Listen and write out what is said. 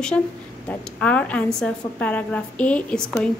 That our answer for paragraph A is going